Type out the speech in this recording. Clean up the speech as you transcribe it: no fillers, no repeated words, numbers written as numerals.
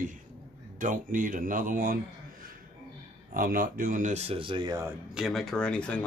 Don't need another one. I'm not doing this as a gimmick or anything.